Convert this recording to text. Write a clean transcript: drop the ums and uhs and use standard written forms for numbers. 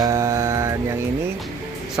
Dan yang ini.